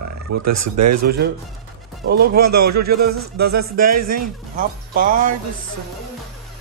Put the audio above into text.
Outra S10 hoje é... Ô, louco, Vandão, hoje é o dia das S10, hein? Rapaz do céu.